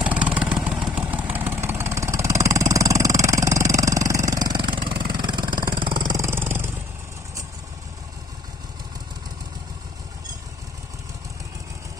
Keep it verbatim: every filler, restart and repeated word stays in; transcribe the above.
(no speech)